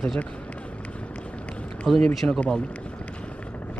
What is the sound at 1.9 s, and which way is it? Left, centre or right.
Speech, centre.